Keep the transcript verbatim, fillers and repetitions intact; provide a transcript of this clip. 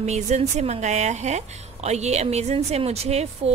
Amazon से मंगाया है और ये अमेज़न से मुझे फोर।